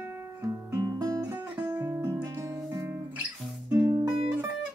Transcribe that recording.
(no speech)